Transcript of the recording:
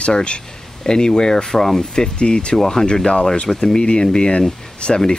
Research anywhere from $50 to $100, with the median being $75.